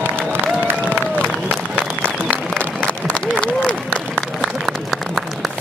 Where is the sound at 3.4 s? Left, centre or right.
Centre.